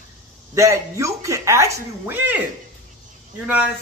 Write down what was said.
That you can actually win. You know what I'm